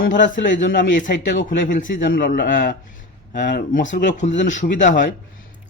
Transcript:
ধরা ছিল, এই জন্য আমি এই সাইডটাকেও খুলে ফেলছি যেন মসফেটগুলো খুলতে যেন সুবিধা হয়।